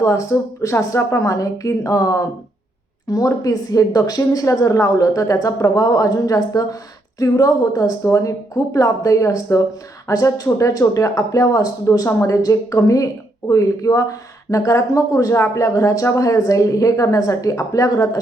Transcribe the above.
वास्तुशास्त्राप्रमाणे की मोरपीस हे दक्षिण दिशेला जर लावलं तर त्याचा प्रभाव अजून जास्त तीव्र होत असतो आणि खूप लाभदायी असतं. अशा छोट्या छोट्या आपल्या वास्तुदोषामध्ये जे कमी होईल किंवा नकारात्मक ऊर्जा आपल्या घराच्या बाहेर जाईल, हे करण्यासाठी आपल्या घरात.